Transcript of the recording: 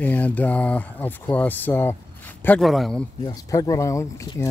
And of course, Peg, Rhode Island. Yes, Peg, Rhode Island.